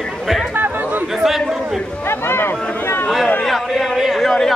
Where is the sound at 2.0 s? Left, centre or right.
Left.